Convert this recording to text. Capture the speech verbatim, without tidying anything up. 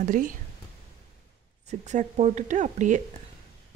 மாதிரி சிக்ஸாக் போட்டுட்டு அப்படியே.